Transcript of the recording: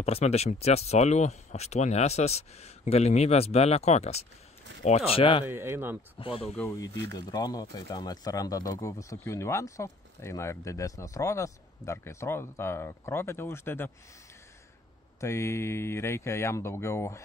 Ta prasme, 10 colių, 8S galimybės bele kokios. O jo, čia. Realiai einant kuo daugiau į dydį dronų, tai ten atsiranda daugiau visokių niuansų, eina ir didesnės srovės, dar kai tą krovinį uždedi, tai reikia jam daugiau.